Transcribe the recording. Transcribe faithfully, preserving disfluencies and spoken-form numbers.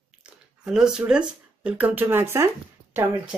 Hello students, welcome to Maths and Tamil.